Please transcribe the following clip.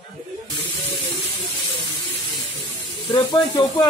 53 54.